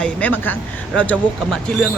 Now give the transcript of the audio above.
แม้บางครั้งเราจะวกกลับมาที่เรื่อง